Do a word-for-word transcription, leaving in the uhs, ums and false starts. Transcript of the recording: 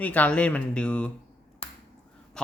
วิธีการเล่นมันดู